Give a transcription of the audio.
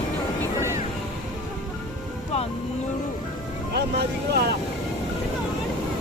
വന്നോളൂ.